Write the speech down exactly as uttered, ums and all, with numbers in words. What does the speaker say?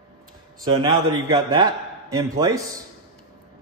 So now that you've got that in place,